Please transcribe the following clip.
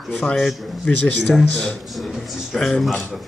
Fire resistance and